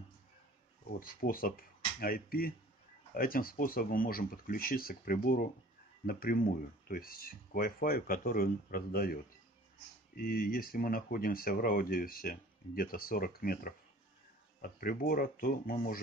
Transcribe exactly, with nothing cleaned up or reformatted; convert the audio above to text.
Вот способ I P. Этим способом мы можем подключиться к прибору напрямую, то есть к Wi-Fi, который он раздает. И если мы находимся в радиусе где-то сорок метров от прибора, то мы можем